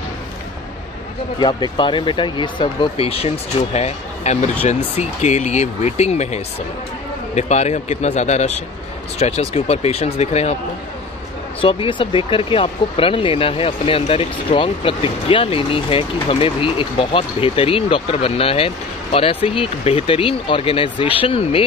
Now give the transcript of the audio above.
ये आप देख पा रहे हैं बेटा, ये सब पेशेंट्स जो है इमरजेंसी के लिए वेटिंग में है इस समय। देख पा रहे हैं आप कितना ज़्यादा रश है, स्ट्रेचर्स के ऊपर पेशेंट्स दिख रहे हैं आपको। सो अब ये सब देख करके आपको प्रण लेना है, अपने अंदर एक स्ट्रॉन्ग प्रतिज्ञा लेनी है कि हमें भी एक बहुत बेहतरीन डॉक्टर बनना है और ऐसे ही एक बेहतरीन ऑर्गेनाइजेशन में।